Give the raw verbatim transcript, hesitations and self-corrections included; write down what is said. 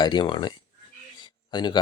കാര്യമാണ്. അതിന്.